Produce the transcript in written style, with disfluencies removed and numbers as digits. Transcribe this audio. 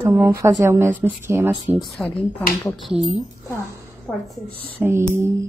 Então, vamos fazer o mesmo esquema, assim, de só limpar um pouquinho. Tá, pode ser. Sem.